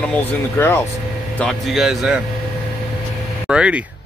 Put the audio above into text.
Animals in the corrals. Talk to you guys then. Alrighty.